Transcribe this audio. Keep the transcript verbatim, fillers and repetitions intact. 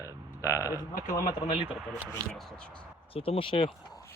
Да. тридцять два кілометри на літр середній расход зараз. Це тому, що я.